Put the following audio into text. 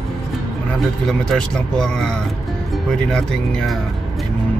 100 kilometers lang po ang pwede nating.